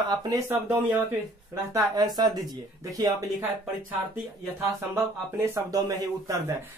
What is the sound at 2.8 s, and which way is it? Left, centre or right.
Speech, right.